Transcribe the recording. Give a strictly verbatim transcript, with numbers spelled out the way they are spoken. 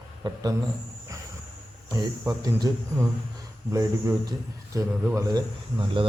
പെട്ടെന്ന് ഈ പത്തിഞ്ച് ബ്ലേഡ് ഉപയോഗിച്ച് ചെയ്യുന്നത് വളരെ നല്ലതാണ്.